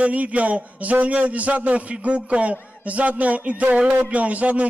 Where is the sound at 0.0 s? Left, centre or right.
Right.